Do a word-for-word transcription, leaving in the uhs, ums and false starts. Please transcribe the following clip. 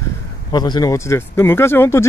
私のお家です。でも昔本当